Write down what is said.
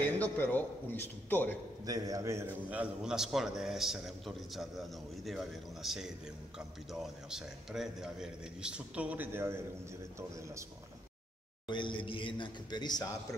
Avendo però un istruttore. Deve avere una scuola deve essere autorizzata da noi, deve avere una sede, un campo idoneo sempre, deve avere degli istruttori, deve avere un direttore della scuola. Quelle di ENAC per i SAPR.